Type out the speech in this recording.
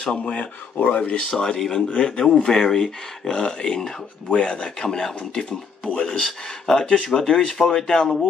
Somewhere or over this side even. They all vary in where they're coming out from different boilers. Just you've got to do is follow it down the wall.